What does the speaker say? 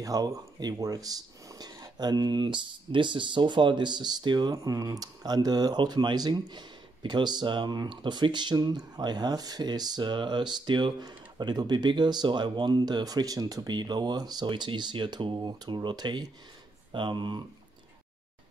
How it works. And this is so far, this is still under optimizing, because the friction I have is still a little bit bigger, so I want the friction to be lower, so it's easier to rotate.